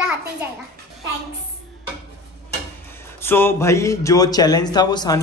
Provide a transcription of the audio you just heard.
हाथ नहीं जाएगा। Thanks. सो भाई जो चैलेंज था वो सानिया।